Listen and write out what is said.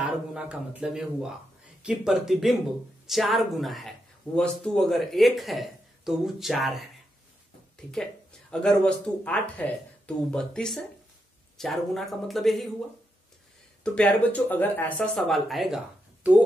4 गुना का मतलब यह हुआ कि प्रतिबिंब 4 गुना है। वस्तु अगर 1 है तो वो 4 है, ठीक है। अगर वस्तु 8 है तो वो 32 है। 4 गुना का मतलब यही हुआ। तो प्यारे बच्चों, अगर ऐसा सवाल आएगा तो।